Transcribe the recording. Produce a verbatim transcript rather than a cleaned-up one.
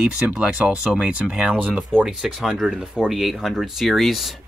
Simplex also made some panels in the forty-six hundred and the forty-eight hundred series.